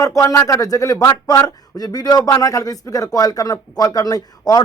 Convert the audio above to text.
Coil না কাটে, যেগুলি বাটপার ওই যে ভিডিও বানায় খালি স্পিকার কয়েল কাটে, কয়েল কাট নাই।